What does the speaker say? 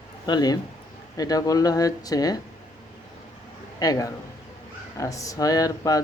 তাহলে এটা করলে হচ্ছে 11, আর 6 আর 5।